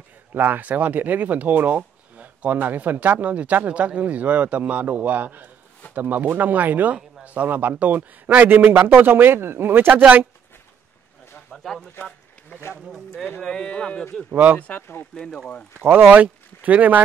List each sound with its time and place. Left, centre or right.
0.3 s a man's voice: right
11.5 s speech: centre
12.0 s a sound: left
12.8 s speech: centre
14.3 s speech: right
14.8 s speech: left
15.1 s speech: centre
15.8 s a man's voice: right
16.1 s speech: right